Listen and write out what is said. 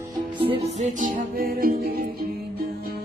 გზებზე ჩაბერყინა.